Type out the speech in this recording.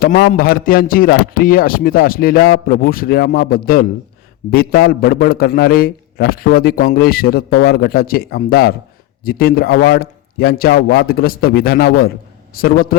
तमाम भारतीयांची राष्ट्रीय अस्मिता असलेल्या प्रभू श्रीरामाबद्दल बेताल बडबड करणारे राष्ट्रवादी काँग्रेस शरद पवार गटाचे आमदार जितेंद्र आव्हाड यांच्या वादग्रस्त विधानावर सर्वत्र.